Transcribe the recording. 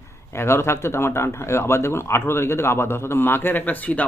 11 থাকছে, তো আমার আবার দেখুন 18 তারিখে থেকে আবার 10, অর্থাৎ মাঘের একটা শীত।